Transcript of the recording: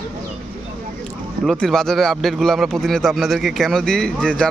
লতির বাজারের আপডেটগুলো আমরা প্রতিনিয়ত আপনাদেরকে কেন দিই, যে যারা।